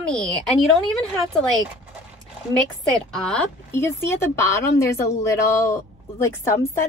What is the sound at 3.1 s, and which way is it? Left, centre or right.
Speech, centre.